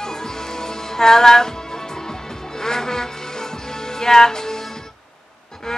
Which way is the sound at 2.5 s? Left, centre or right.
Centre.